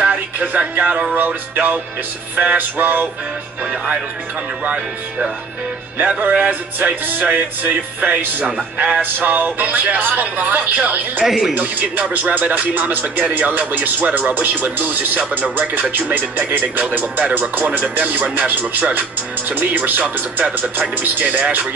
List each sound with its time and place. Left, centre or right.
0.0 s music: right
1.1 s speech: right
5.9 s speech: right
9.0 s speech: right
11.2 s speech: centre
11.5 s speech: right